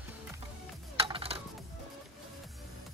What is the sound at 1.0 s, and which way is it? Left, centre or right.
Music, centre.